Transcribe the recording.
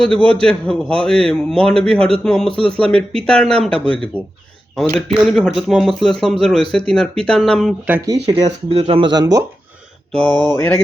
দেবো যে মহানবী হযরত মুহাম্মদ সাল্লাল্লাহু আলাইহি ওয়াসাল্লামের পিতার নামটা বলে দেবো। আমাদের প্রিয় নবী হযরত মুহাম্মদ সাল্লাল্লাহু আলাইহি ওয়াসাল্লাম যে রয়েছে তিনার পিতার নামটা কি সেটি আজকে ভিডিওতে আমরা জানবো। তো এর আগে।